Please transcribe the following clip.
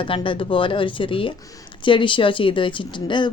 കണ്ടതുപോലെ ഒരു ചെറിയ ചെടി ഷോ ചെയ്ത് വെച്ചിട്ടുണ്ട്.